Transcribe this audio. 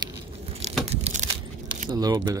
It's a little bit.